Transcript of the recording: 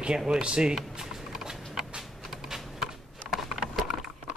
Can't really see.